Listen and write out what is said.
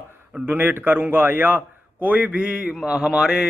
Donate करूंगा, या कोई भी हमारे।